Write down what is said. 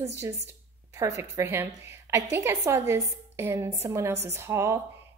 Was just perfect for him. I think I saw this in someone else's haul.